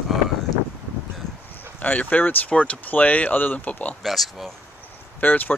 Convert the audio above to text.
Yeah. All right, your favorite sport to play other than football? Basketball. Favorite sport